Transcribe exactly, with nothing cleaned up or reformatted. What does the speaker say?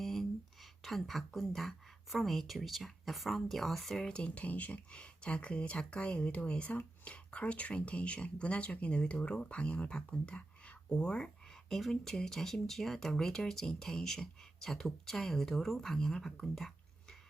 Turn 바꾼다. From A to B죠. From the author's intention. 자, 그 작가의 의도에서 cultural intention, 문화적인 의도로 방향을 바꾼다. Or even to, 자, 심지어 the reader's intention. 자, 독자의 의도로 방향을 바꾼다.